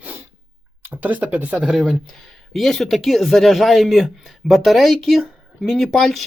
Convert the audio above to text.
350 гривень. Є отакі заряджаємі батарейки, міні-пальчики.